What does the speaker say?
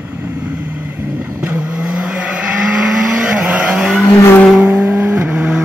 (no speech)